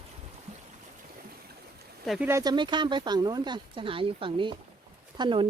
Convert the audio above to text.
แต่พี่ไรจะไม่ข้ามไปฝั่งโน้นค่ะ จะหาอยู่ฝั่งนี้ ถนน